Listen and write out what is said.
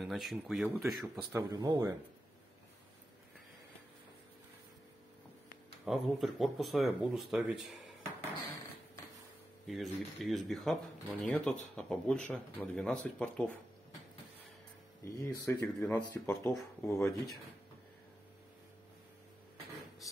Начинку я вытащу, поставлю новые. А внутрь корпуса я буду ставить USB хаб, но не этот, а побольше, на 12 портов. И с этих 12 портов выводить.